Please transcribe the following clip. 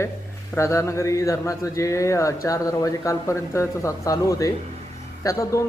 राधानगरी धरणाचं जे चार दरवाजे कालपर्यंत चालू होते, त्यातला दोन.